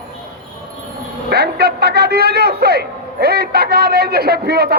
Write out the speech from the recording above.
ব্যাংকের টাকা নিয়ে গেছে, এই টাকা আর এই দেশে ফেরত।